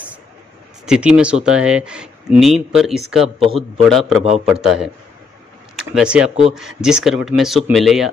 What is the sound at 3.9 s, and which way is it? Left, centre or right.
Speech, centre.